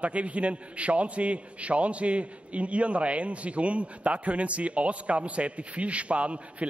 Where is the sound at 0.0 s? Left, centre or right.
Right.